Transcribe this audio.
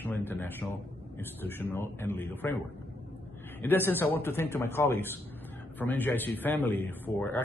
International, institutional, and legal framework. In that sense, I want to thank to my colleagues from NGIC family for